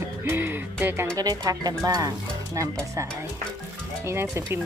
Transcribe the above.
เจอกันก็ได้ทักกันบ้างนำประสาย นี่หนังสือพิมพ์